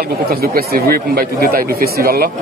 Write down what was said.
Gon konferans de près, se vre, pou nou bay tout detay de festival la.